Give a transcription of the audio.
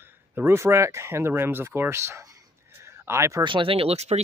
The roof rack and the rims, of course. I personally think it looks pretty